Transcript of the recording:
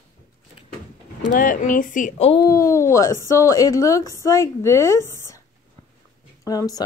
Let me see. Oh, so it looks like this. I'm sorry.